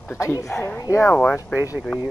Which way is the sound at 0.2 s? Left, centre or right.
Left.